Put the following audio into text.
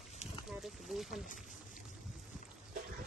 ខែទៅសាប៊ូសិន។